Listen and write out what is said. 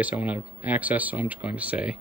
I want to access, so I'm just going to say